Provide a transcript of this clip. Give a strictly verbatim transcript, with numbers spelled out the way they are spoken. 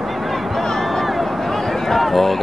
Og